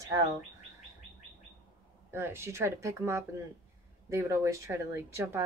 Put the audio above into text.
Tell. She tried to pick them up, and they would always try to like jump out.